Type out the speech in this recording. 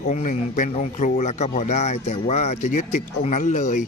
องค์หนึ่งเป็นองค์ครูแล้วก็พอได้ แต่ว่าจะยึดติดองค์นั้นเลย